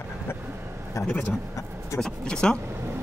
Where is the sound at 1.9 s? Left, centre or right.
Centre.